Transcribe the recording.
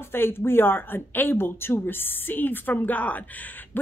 Faith, we are unable to receive from God.